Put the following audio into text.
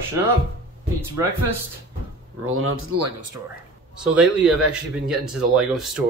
Freshen up, eat some breakfast, rolling out to the Lego store. So lately I've actually been getting to the Lego store.